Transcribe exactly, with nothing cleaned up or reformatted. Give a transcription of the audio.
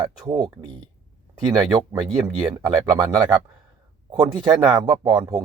โชคดี ที่นายกมาเยี่ยมเยียนอะไรประมาณนั้นแหละครับ คนที่ใช้นามว่าปอนพง